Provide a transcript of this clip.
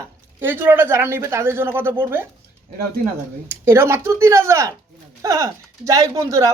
এই জোড়াটা যারা নেবে তাদের জন্য কত পড়বে? এটাও 3000 ভাই। এটাও মাত্র 3000। হ্যাঁ, যাই হোক বন্ধুরা।